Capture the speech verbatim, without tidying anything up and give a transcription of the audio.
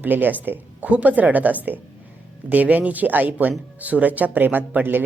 झोपलेली असते, खूपच रडत असते. देवयानीची आई पण सूरजच्या प्रेमात पडलेली.